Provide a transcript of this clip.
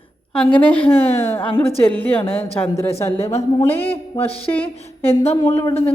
അങ്ങനെ അങ്ങോട്ട് ചെല്ലുകയാണ് ചന്ദ്ര. മോളെ വർഷേ, എന്താ മോളിവിടെ?